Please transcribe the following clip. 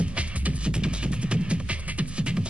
(no speech)